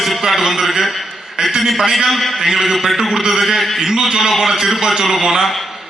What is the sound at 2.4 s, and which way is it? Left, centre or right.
Speech, centre.